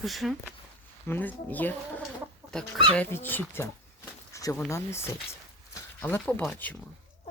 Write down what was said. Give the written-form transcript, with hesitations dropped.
Вже в мене є таке відчуття, що вона несеться. Але побачимо.